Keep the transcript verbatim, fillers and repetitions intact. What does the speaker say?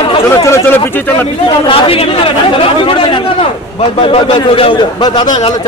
चलो चलो चलो, पीछे चलो, पीछे चलो। बस बस बस बस, हो गया हो गया, बस दादा झालं।